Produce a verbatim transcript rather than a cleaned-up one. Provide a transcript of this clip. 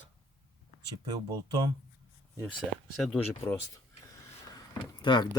Чіпив болтом і все. Все дуже просто. Так.